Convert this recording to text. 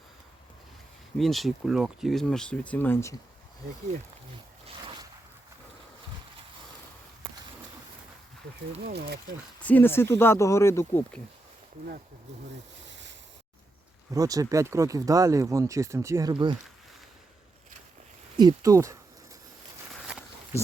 В інший кульок, ті візьмеш собі ці менші. Які? Це що одно, а це Ці неси туди до гори до кубки. 17 до гори. Коротше, 5 кроків далі, вон чистим ті гриби. І тут.